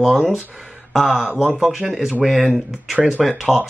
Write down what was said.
Lungs, lung function is when transplant talks.